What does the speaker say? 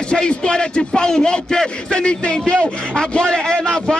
É história de Paul Walker, cê não entendeu? Agora é na.